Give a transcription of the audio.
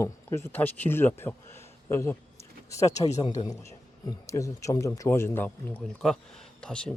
그래서 다시 길이 잡혀. 그래서 stature 이상 되는 거지. 그래서 점점 좋아진다고 하는 거니까 다시.